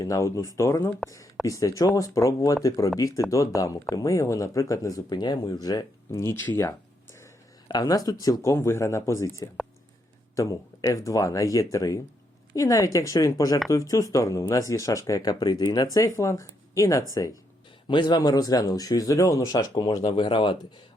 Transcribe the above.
На одну сторону, після чого спробувати пробігти до дамки. Ми його, наприклад, не зупиняємо, і вже нічия. А в нас тут цілком виграна позиція. Тому F2 на E3. І навіть якщо він пожертвує в цю сторону, у нас є шашка, яка прийде і на цей фланг, і на цей. Ми з вами розглянули, що ізольовану шашку можна вигравати.